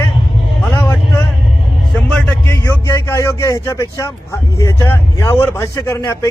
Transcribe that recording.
मला वाटतं 100% योग्य आहे का अयोग्य ह्याच्यापेक्षा यावर भाष्य करण्यापेक्षा.